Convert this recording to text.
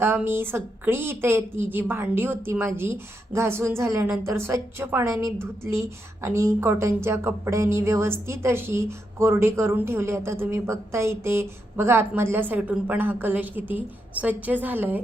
आता मी सगळी इथे ती जी भांडी होती माझी घासून झाल्यानंतर स्वच्छ पाण्याने धुतली आणि कॉटनच्या कपड्यांनी व्यवस्थित अशी कोरडी करून ठेवली. आता तुम्ही बघता इथे बघा, आतमधल्या साईडून पण हा कलश किती स्वच्छ झाला आहे.